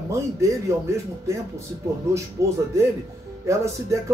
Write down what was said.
Mãe dele, ao mesmo tempo, se tornou esposa dele, ela se declarou.